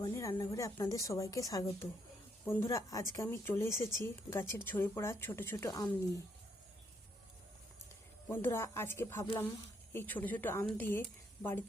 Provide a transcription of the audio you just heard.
রান্নাঘরে আপনাদের সবাইকে স্বাগত। বন্ধুরা, আজকে আমি চলে এসেছি গাছের ঝরে পড়া ছোট ছোট আম নিয়ে। বন্ধুরা, আজকে ভাবলাম এই ছোট ছোট আম দিয়ে বাড়িতে।